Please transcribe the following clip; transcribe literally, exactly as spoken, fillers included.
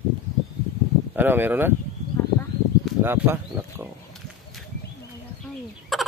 Ano, meron na? Wala pa. Wala pa. Nako. Wala pa eh.